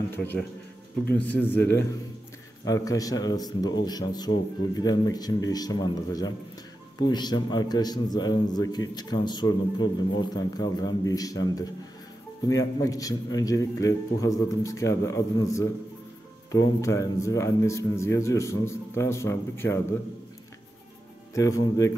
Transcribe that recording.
Hoca. Bugün sizlere arkadaşlar arasında oluşan soğukluğu gidermek için bir işlem anlatacağım. Bu işlem arkadaşınızla aranızdaki çıkan sorunu, problemi ortadan kaldıran bir işlemdir. Bunu yapmak için öncelikle bu hazırladığımız kağıda adınızı, doğum tarihinizi ve anne isminizi yazıyorsunuz. Daha sonra bu kağıdı telefonunuza